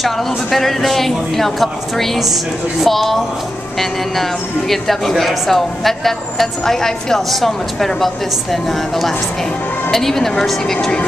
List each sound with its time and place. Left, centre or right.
0.0 s speech: centre
4.2 s a woman's voice: centre